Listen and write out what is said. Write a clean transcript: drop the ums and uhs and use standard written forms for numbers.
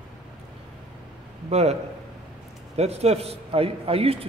But that stuff's, I used to